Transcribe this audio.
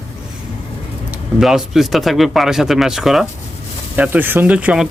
Blouse পিসটা থাকবে পাড়ের সাথে ম্যাচ করা। এত সুন্দর চমৎকার।